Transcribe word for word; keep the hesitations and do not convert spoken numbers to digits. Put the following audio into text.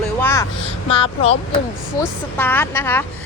เลยว่ามาพร้อมปุ่ม push start นะคะ